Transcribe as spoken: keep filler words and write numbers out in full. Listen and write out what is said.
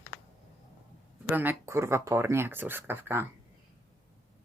Wyglądam jak kurwa pornie, jak truskawka.